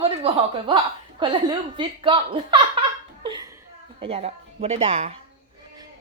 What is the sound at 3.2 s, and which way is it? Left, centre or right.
Chuckle, centre.